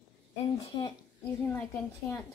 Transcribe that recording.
Enchant. You can like enchant.